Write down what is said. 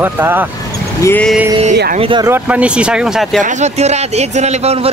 हो त। ए हामी त रोडमा निस्किसक्यौँ साथीहरू। खासमा त्यो रात एकजनाले पाउनु।